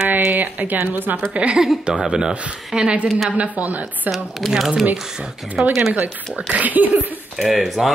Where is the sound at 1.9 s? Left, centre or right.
Centre.